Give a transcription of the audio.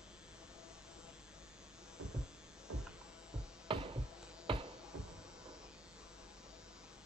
(no speech)